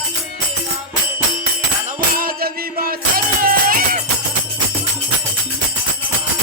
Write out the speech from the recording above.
वाजवी बासरी.